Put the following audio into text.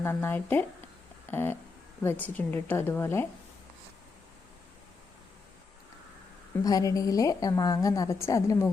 നന്നായിട്ട് വെച്ചിട്ടുണ്ട് കേട്ടോ. അതുപോലെ ഭരണിയിൽ മാങ്ങ നിറച്ച് അതിന്.